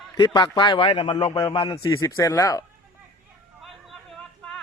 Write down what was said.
ที่ปักป้ายไว้นะมันลงไปประมาณ40 เซนแล้ว